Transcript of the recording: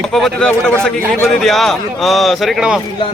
ಅಪ್ಪ ಬರ್ತಿದ್ದ ಊಟ ಬಡ್ಸಕ್ಕೆ ಈಗ ನೀನ್ ಬಂದಿದ್ಯಾ? ಸರಿ ಕಣವ.